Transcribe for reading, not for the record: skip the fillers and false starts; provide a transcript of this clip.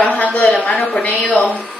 Trabajando de la mano con ellos.